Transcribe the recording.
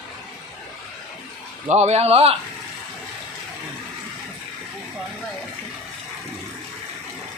รอไปยังรอ กูขอด้วย